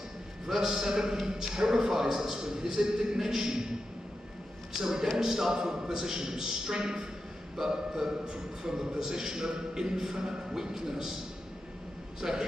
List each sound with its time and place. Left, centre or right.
0.6 s a man's voice: centre
4.7 s a man's voice: centre
12.2 s a man's voice: centre